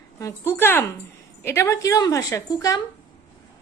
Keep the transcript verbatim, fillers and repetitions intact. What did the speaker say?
কুকাম, এটা আবার কিরম ভাষা? কুকাম।